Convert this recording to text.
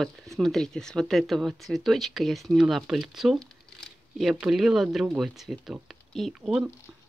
Вот, смотрите, с вот этого цветочка я сняла пыльцу и опылила другой цветок. И он